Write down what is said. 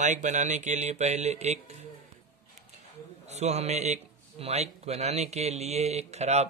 Mic बनाने के लिए पहले हमें एक माइक बनाने के लिए एक ख़राब।